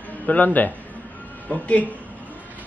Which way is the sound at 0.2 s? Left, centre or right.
Left.